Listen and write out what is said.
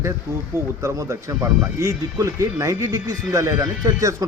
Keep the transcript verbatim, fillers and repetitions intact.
అంటే తూర్పు, ఉత్తరము, దక్షిణ, పడమర ఈ దిక్కులకి నైంటీ డిగ్రీస్ ఉందా లేదా అని చెక్ చేసుకుంటాం.